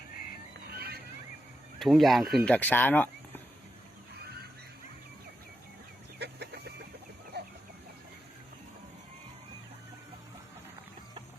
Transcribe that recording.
ถุงยางขึ้นจากสาเนาะ